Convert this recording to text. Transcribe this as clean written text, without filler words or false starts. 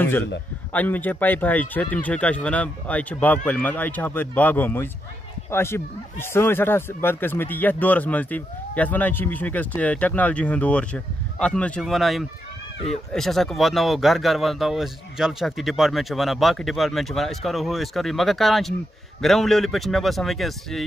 मंजिल। अमि पाइप आय तिम क्या वन आय बाब कल मज आय हपर बागो मज। आस सन सठा बदकिस्मती यथ दौरस मज त यथ वनान यह वनकस टेक्नोलॉजी हूंद दौर अत मज वनान यम अस हसा वातनावो घर घर वातनावो अस जल शक्ति डिपार्टमेंट वन बाकी डिपार्टमेंट वन अस करो हु अस करो, मगर करान ग्राउंड लेवल पे मे बासान वनकस।